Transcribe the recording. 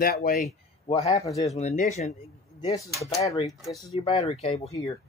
That way, what happens is when ignition, this is the battery, this is your battery cable here.